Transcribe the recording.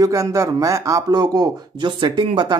के अंदर मैं आप लोगों को जो सेटिंग बताने